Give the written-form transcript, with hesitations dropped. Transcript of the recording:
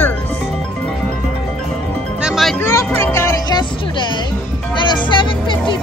And my girlfriend got it yesterday at a 7:50.